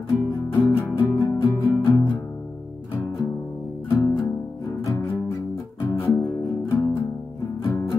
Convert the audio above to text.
(no speech)